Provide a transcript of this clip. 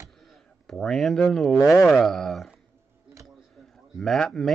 Brandon Laura. Matt.